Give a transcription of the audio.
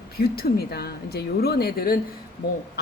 뷰트입니다. 이제 요런 애들은 뭐.